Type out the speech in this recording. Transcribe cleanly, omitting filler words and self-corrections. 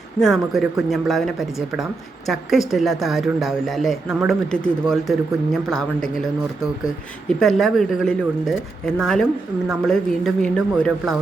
ഇന്ന് നമുക്കൊരു കുഞ്ഞൻ പ്ലാവിനെ പരിചയപ്പെടാം. ചക്ക ഇഷ്ടമില്ലാത്ത ആരും ഉണ്ടാവില്ല അല്ലേ? നമ്മുടെ മുറ്റത്ത് ഇതുപോലത്തെ ഒരു കുഞ്ഞൻ പ്ലാവുണ്ടെങ്കിലും ഒന്ന് ഓർത്ത് നോക്ക്. ഇപ്പം എല്ലാ വീടുകളിലും ഉണ്ട്. എന്നാലും നമ്മൾ വീണ്ടും വീണ്ടും ഓരോ പ്ലാവ്.